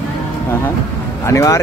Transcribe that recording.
අනිවාර්ය.